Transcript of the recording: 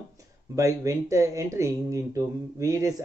by entering into various.